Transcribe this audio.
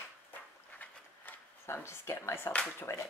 So I'm just getting myself situated.